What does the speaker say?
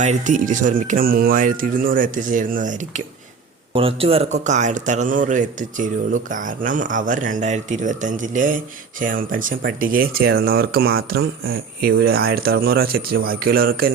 3200 എത്തിച്ചേരുന്നതായിരിക്കും. കുറച്ച് പേർക്കൊക്കെ 1600 എത്തിച്ചേരുള്ളൂ. കാരണം അവർ 2025-ലെ ക്ഷേമ പെൻഷൻ പട്ടികയിൽ ചേർന്നവർക്ക് മാത്രം ഈ ഒരു 1600 വെച്ച് എത്തിച്ചു. ബാക്കിയുള്ളവർക്ക്.